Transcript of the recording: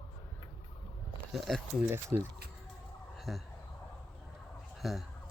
এক মিনিট, এক মিনিট। হ্যাঁ হ্যাঁ।